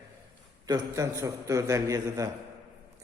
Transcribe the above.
4-dən çox 4.57-də.